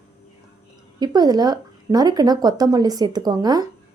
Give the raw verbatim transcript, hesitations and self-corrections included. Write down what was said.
இப்போ இதில் நறுக்குன கொத்தமல்லி சேர்த்துக்கோங்க.